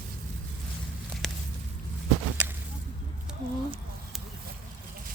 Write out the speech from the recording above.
โอ้